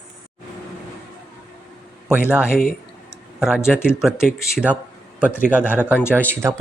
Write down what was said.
पहिला आहे राज्यातील प्रत्येक शिधापत्रिकाधारकांच्या.